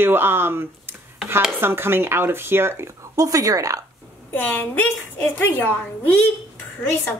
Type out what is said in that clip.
To have some coming out of here. We'll figure it out. And this is the yarn we pre-soaked.